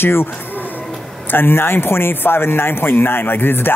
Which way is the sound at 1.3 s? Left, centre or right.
Left.